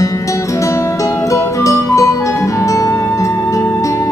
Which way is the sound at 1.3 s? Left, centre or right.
Left.